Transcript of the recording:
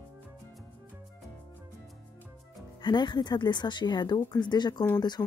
هنايا خديت هاد les sachets هادو، كنت déjà commandيتهم.